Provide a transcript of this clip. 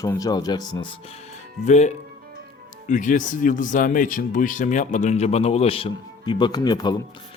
Sonucu alacaksınız. Ve ücretsiz yıldızname için bu işlemi yapmadan önce bana ulaşın. Bir bakım yapalım.